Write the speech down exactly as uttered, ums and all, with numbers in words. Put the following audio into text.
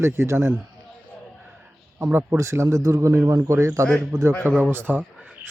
কি জানেন? আমরা পড়েছিলাম যে দুর্গ নির্মাণ করে তাদের প্রতিরক্ষা ব্যবস্থা।